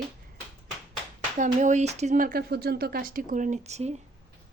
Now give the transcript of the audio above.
তো আমি ওই স্টিচ মার্কার পর্যন্ত কাজটি করে নিচ্ছি।